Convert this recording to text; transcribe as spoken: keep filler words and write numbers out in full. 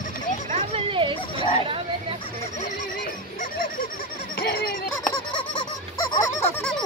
Grábele esto, grábele.